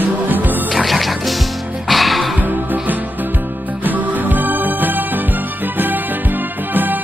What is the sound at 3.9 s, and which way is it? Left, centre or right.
Music, right.